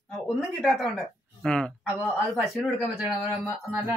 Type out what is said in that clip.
ഒന്നും കിട്ടാത്തോണ്ട്. അപ്പൊ അത് പശുവിന് കൊടുക്കാൻ പറ്റണം. അമ്മ നല്ല.